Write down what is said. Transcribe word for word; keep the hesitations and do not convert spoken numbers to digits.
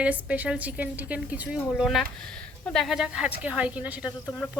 Special chicken টিকেন কিছুই হলো না। তো দেখা যাক আজকে হয় কিনা, সেটা তো তোমরা।